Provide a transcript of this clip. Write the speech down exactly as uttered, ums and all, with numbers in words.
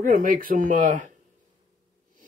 We're gonna make some uh,